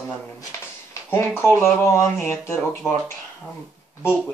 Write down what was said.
Nämligen. Hon kollar vad han heter och vart han bor.